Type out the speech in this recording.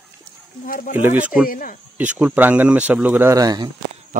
ये लोग स्कूल प्रांगण में सब लोग रह रहे हैं।